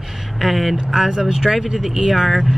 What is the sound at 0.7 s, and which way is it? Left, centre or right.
Speech, centre.